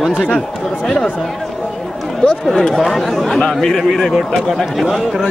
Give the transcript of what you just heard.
One second. మీరే మీరే కొట్ట.